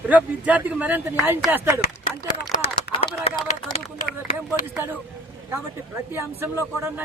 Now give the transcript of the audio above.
రేపు విద్యార్థికి మరింత న్యాయం చేస్తాడు. అంతే తప్ప ఆబరా గాబరా చదువుకున్నాడు రేపు ఏం బోధిస్తాడు? కాబట్టి ప్రతి అంశంలో కూడా.